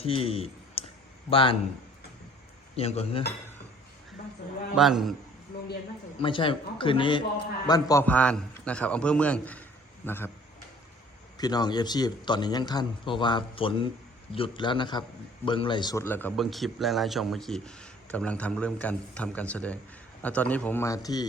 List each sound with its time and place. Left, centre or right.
0.0 s a man's voice: centre
2.7 s speech: centre
4.7 s a man's voice: centre
6.1 s a man's voice: centre
11.3 s a man's voice: centre